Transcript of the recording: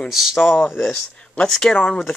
Install this. Let's get on with the